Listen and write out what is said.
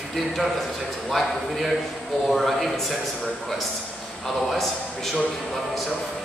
If you did, don't hesitate to like the video or even send us a request. Otherwise, be sure to keep loving yourself.